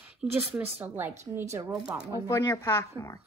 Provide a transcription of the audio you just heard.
He just missed a leg. He needs a robot one. Open your pack more.